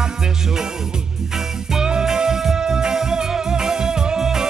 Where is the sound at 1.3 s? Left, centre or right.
Centre.